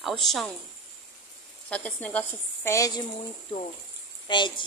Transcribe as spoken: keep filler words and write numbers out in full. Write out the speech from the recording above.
Ao chão. Só que esse negócio fede muito. Fede.